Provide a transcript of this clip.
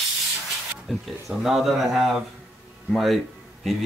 Okay, so now that I have my PVA